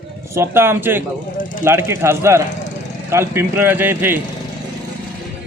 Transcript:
स्वतः आमचे लाडके खासदार काल पिंपरीराजा येथे.